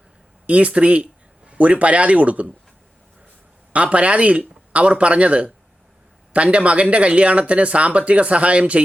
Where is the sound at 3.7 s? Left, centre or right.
Right.